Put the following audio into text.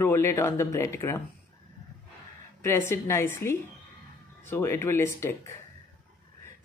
Roll it on the breadcrumb. Press it nicely so it will stick.